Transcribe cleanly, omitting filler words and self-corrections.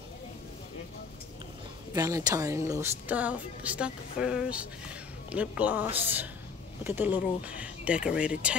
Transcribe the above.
Valentine little stuff, stuffers, lip gloss. Look at the little decorated